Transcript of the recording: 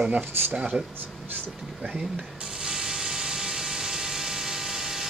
Enough to start it, so you just have to give it a hand.